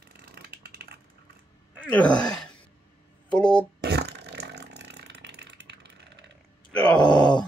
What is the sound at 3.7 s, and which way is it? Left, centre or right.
Fart, right.